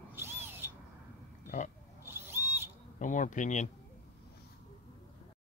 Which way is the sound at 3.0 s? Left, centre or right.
Left.